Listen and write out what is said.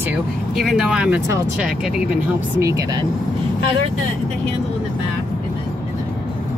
Even though I'm a tall chick, it even helps me get in. Heather, the handle in the back and the.